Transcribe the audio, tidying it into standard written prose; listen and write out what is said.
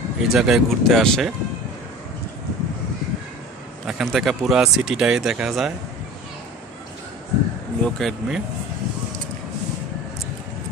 এই জায়গায় ঘুরতে আসে। এখান থেকে পুরা সিটিটাই দেখা যায়। Look at me.